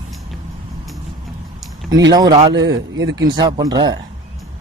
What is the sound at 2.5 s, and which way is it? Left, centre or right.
Speech, right.